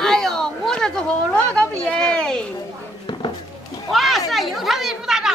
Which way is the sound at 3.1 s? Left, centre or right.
Left.